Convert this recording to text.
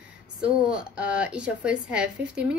So each of us have 15 minutes.